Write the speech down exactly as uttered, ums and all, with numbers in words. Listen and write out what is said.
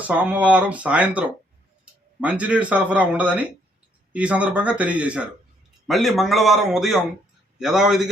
సోమవారం సాయంత్రం మంచినీటి సరఫరా ఉండదని ఈ సందర్భంగా తెలియజేశారు. మళ్ళీ మంగళవారం ఉదయం యథావిధిగా.